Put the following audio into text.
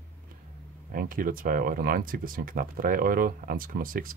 1 Kilo 2,90 Euro, das sind knapp 3 Euro. 1,6